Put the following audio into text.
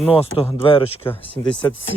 90, дверочка 77.